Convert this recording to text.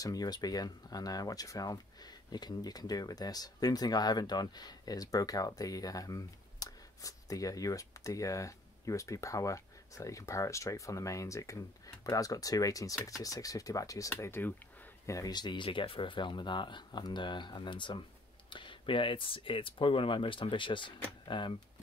Some USB in and watch a film, you can do it with this. The only thing I haven't done is broke out the USB power so that you can power it straight from the mains. It can, but it has got two 18650 batteries, so they do, you know, usually easily get through a film with that, and then some. But yeah, it's probably one of my most ambitious.